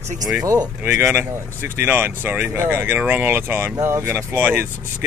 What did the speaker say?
64. We're going to 69, sorry, I get it wrong all the time. No, he's going to fly his.